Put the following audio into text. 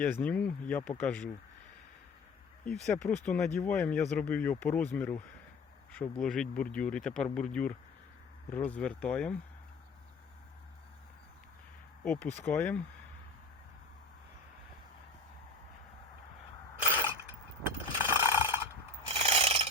Я зніму, я покажу. І все просто надіваємо. Я зробив його по розміру, щоб ложити бордюр. І тепер бордюр розвертаємо, опускаємо.